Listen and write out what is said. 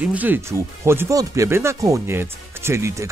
Życiu, choć wątpię, by na koniec chcieli te.